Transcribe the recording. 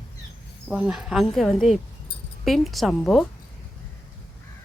வாங்க, அங்கே வந்து பிம் சம்போ.